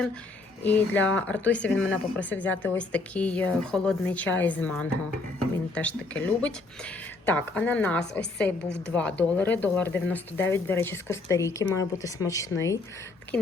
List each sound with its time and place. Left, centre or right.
0.6 s speech: centre